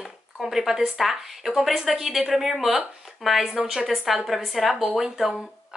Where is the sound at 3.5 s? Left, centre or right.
Centre.